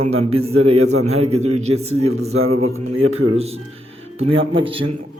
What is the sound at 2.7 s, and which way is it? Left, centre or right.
Mantra, right.